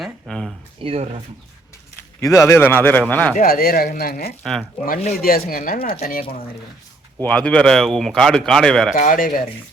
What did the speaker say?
இது ஒரு ரகம். இது அதே தானே? அதே ரகம் தானே? இது அதே ரகம் தாங்க. மண்ணு வித்தியாசங்கன்னா நான் தனியாக கொண்டு வந்திருக்கேன். ஓ, அது வேற. உங்க காடே வேற. காடே வேறங்க.